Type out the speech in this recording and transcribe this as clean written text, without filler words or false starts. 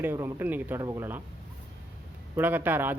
மட்டும் நீங்கள் தொடர்பு கொள்ளலாம். உலகத்தார்.